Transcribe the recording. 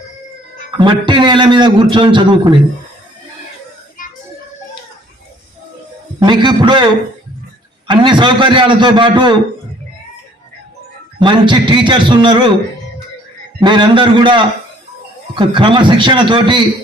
మట్టి నేల మీద కూర్చొని చదువుకునేది. మీకు ఇప్పుడు అన్ని సౌకర్యాలతో పాటు మంచి టీచర్స్ ఉన్నారు. మీరందరూ కూడా ఒక క్రమశిక్షణతోటి.